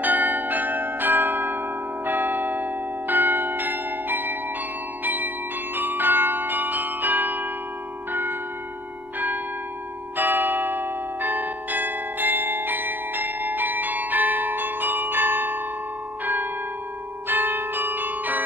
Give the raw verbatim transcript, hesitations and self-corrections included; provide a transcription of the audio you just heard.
(no speech)